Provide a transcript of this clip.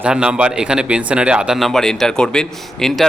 আধার number, এখানে পেনশনারের আধার number enter করবেন। Enter.